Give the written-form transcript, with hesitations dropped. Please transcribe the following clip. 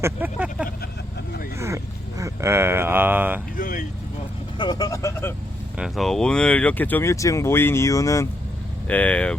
예, 아. 이전에 유튜버. 그래서 오늘 이렇게 좀 일찍 모인 이유는, 예,